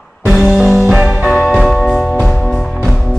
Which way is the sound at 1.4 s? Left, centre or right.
Centre.